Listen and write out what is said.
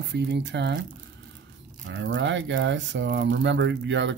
Feeding time. All right, guys. So remember, you are the